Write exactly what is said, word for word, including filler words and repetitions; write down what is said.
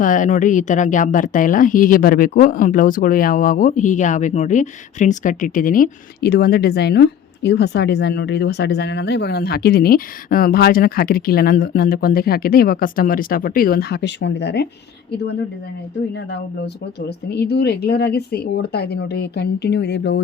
ನೋಡಿರಿ, ಈ ಥರ ಗ್ಯಾಪ್ ಬರ್ತಾ ಇಲ್ಲ, ಹೀಗೆ ಬರಬೇಕು ಬ್ಲೌಸ್ಗಳು ಯಾವಾಗೂ ಹೀಗೆ ಆಗ್ಬೇಕು ನೋಡಿರಿ. ಫ್ರಿಂಟ್ಸ್ ಕಟ್ಟಿಟ್ಟಿದ್ದೀನಿ. ಇದು ಒಂದು ಡಿಸೈನು. ಇದು ಹೊಸ ಡಿಸೈನ್ ನೋಡಿರಿ. ಇದು ಹೊಸ ಡಿಸೈನ್ ಏನಂದರೆ ಇವಾಗ ನಾನು ಹಾಕಿದ್ದೀನಿ, ಭಾಳ ಜನಕ್ಕೆ ಹಾಕಿರ್ಕಿಲ್ಲ. ನಂದು ನಂದು ಒಂದಕ್ಕೆ ಹಾಕಿದ್ದೆ. ಇವಾಗ ಕಸ್ಟಮರ್ ಇಷ್ಟಪಟ್ಟು ಇದು ಒಂದು ಹಾಕಿಸ್ಕೊಂಡಿದ್ದಾರೆ. ಇದು ಒಂದು ಡಿಸೈನ್ ಆಯಿತು. ಇನ್ನು ಅದಾವು ಬ್ಲೌಸ್ಗಳು ತೋರಿಸ್ತೀನಿ. ಇದು ರೆಗ್ಯುಲರ್ ಆಗಿ ಸಿ ಓಡ್ತಾ ಇದೆ ನೋಡಿರಿ, ಕಂಟಿನ್ಯೂ ಇದೆ ಬ್ಲೌಸ್.